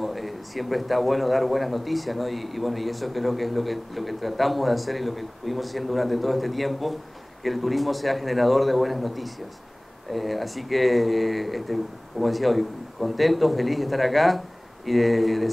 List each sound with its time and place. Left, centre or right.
0.0 s a man's voice: centre